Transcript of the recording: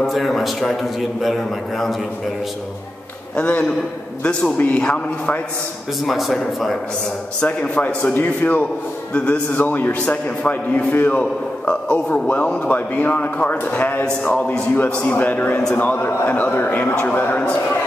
Up there, and my striking's getting better, and my ground's getting better. So. And then this will be how many fights? This is my second fight I've had. Second fight. So do you feel that this is only your second fight? Do you feel overwhelmed by being on a card that has all these UFC veterans and other amateur veterans?